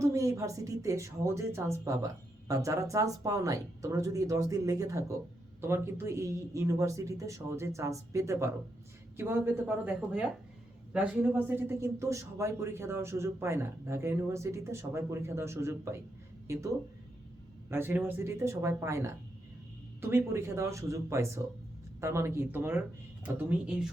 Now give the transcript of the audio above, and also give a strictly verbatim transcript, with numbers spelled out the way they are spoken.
তুমি এই ভার্সিটিতে সহজে চান্স পাবা, বা যারা চান্স পাও নাই, তোমরা যদি এই দশ দিন লেগে থাকো, তোমার কিন্তু এই ইউনিভার্সিটিতে সহজে চান্স পেতে পারো। কিভাবে পেতে পারো দেখো ভাইয়া, রাজশাহী ইউনিভার্সিটিতে কিন্তু সবাই পরীক্ষা দেওয়ার সুযোগ পায় না। ঢাকা ইউনিভার্সিটিতে সবাই পরীক্ষা দেওয়ার সুযোগ পায়, কিন্তু রাজশাহী ইউনিভার্সিটিতে সবাই পায় না। তুমি পরীক্ষা দেওয়ার সুযোগ পাইছো, তার মানে কি তোমার তুমি এই।